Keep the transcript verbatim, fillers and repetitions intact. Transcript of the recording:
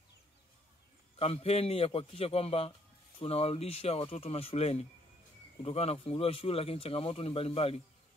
Kampeni ya kuhakikisha kwamba tunawarudisha watoto mashuleni kutokana na kufunguliwa shule, lakini changamoto ni mbalimbali.